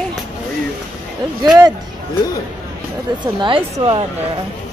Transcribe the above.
How are you? That's good. Good. That's a nice one.